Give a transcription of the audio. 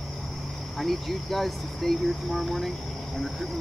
I need you guys to stay here tomorrow morning and recruit.